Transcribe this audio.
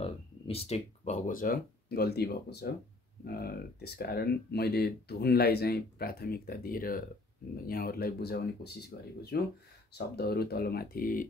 Mistake भएको छ, गल्ती भएको छ। त्यसकारण मैले धुनलाई चाहिँ प्राथमिकता दिएर यहाँहरूलाई बुझाउने कोसिस गरेको छु। शब्दहरू तलमाथि।